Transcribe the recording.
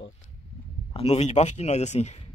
A nuvem debaixo de nós assim.